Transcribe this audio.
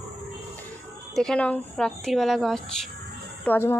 দেখে নাও রাত্রিবেলা গাছ টর্চ।